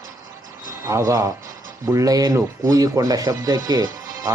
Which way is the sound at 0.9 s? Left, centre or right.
Right.